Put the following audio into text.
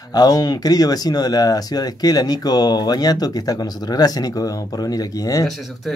A un querido vecino de la ciudad de Esquela, Nico Bagnato, que está con nosotros. Gracias, Nico, por venir aquí, ¿eh? Gracias a ustedes.